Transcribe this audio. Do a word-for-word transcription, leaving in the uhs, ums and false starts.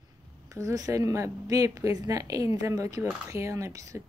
Tozosali mabe président e Nzambe ayoki baprière na biso.